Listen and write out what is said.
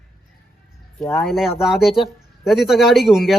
त्या आईला या दाद्याच्या कधीच गाडी घेऊन गेला.